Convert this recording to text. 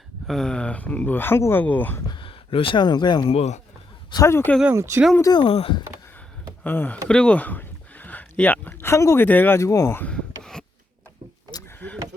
뭐 한국하고 러시아는 그냥 뭐 사이좋게 그냥 지내면 돼요. 그리고 야, 한국에 대해 가지고.